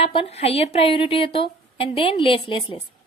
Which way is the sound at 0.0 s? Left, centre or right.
Left.